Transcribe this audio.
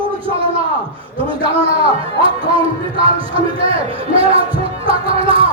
চলো না। তুমি জানো না অক্ষম পিতার স্বামীকে মেয়েরা শ্রদ্ধা করে না।